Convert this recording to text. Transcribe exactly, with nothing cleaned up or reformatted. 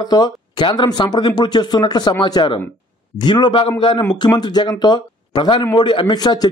కేంద్రం సంప్రదింపులు చేస్తున్నట్లు సమాచారం. దీనిలో భాగంగానే ముఖ్యమంత్రి జగన్తో ప్రధాని మోడీ, అమిత్ షా.